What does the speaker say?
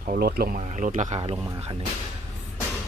เขาลดลงมาลดราคาลงมาคันนี้